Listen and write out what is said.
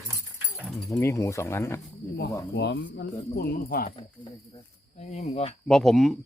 มันมีหูสองอันอะ หัวมันปุ่นมันหวาดไอ้นี่มันก็ บอกผม